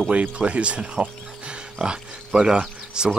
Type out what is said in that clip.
The way he plays and all. So.